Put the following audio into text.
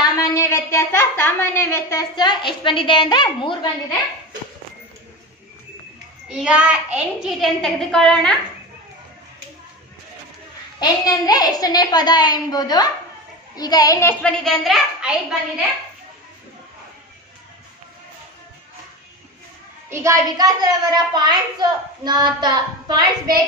ಸಾಮಾನ್ಯ ವ್ಯತ್ಯಾಸ ಎಷ್ಟು ಬಂದಿದೆ ಅಂದ್ರೆ 3 ಬಂದಿದೆ. ಈಗ ಎನ್ ಚೀಟಿಯನ್ನು ತೆಗೆದುಕೊಳ್ಳೋಣ. ಎನ್ ಅಂದ್ರೆ ಎಷ್ಟನೇ ಪದ ಎಂಬುದು. ಈಗ ಎನ್ ಎಷ್ಟು ಬಂದಿದೆ ಅಂದ್ರೆ 5 ಬಂದಿದೆ. ಈಗ ವಿಕಾಸರವರ ಪಾಯಿಂಟ್ಸ್ ಬೇಕು.